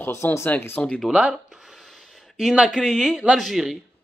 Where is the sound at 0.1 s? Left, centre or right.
Left.